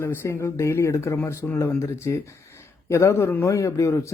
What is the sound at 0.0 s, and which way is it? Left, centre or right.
A man's voice, left.